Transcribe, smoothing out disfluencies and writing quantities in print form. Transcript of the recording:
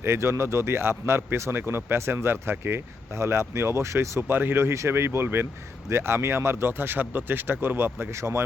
এই জন্য যদি আপনার পেছনে কোনো প্যাসেঞ্জার থাকে, তাহলে আপনি অবশ্যই সুপার হিরো হিসেবেই বলবেন যে আমি আমার যথাসাধ্য চেষ্টা করব আপনাকে সময়।